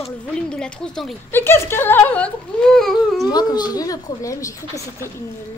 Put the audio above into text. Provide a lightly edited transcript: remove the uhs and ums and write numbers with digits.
Le volume de la trousse d'Henri. Mais qu'est-ce qu'elle a, votre trousse? Moi, quand j'ai lu le problème, j'ai cru que c'était une